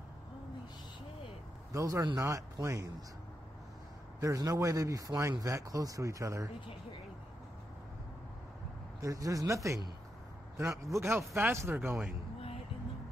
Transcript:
Holy shit. Those are not planes. There's no way they'd be flying that close to each other. You can't hear anything. There's nothing. They're not. Look how fast they're going. What in the